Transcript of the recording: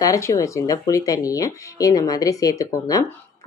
கரைச்சி வச்சிருந்த புளி தண்ணியை இந்த மாதிரி சேர்த்துக்கோங்க.